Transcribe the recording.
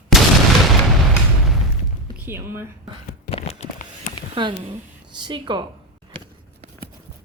เขียงมา หั่นไส้กรอก